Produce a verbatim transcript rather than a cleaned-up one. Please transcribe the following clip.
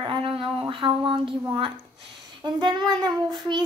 I don't know how long you want. And then when it will freeze,